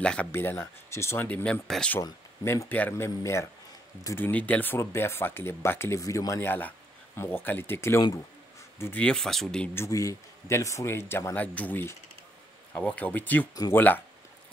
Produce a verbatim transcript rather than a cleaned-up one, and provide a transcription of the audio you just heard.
Bila ka bɛlɛn na, ce sont des mêmes personnes, même père, même mère. Dudu ni Delforo bɛɛ fa kelen ba kelen. Videomaniya la, mɔgɔ qualité kelenw don. Dudu ye fasoden jugu ye, Delforo ye jamana jugu ye. Awɔ kɛ, o bɛ t'i kungo la.